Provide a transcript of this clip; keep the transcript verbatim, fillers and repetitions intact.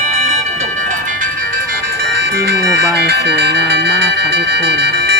มีโมบายสวยงามมากค่ะทุกคน